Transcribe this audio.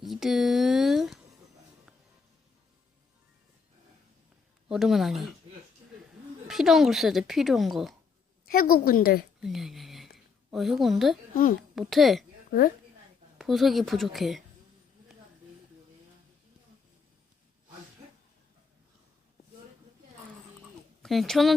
이드. 얼음은 아니야. 필요한 걸 써야 돼, 필요한 거. 해구군들. 아니. 어, 해고인데? 응. 못해. 왜? 보석이 부족해. 그냥 1,000원.